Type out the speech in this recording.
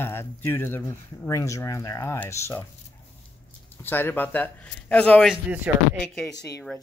Due to the rings around their eyes. So excited about that. As always, this is your AKC Red.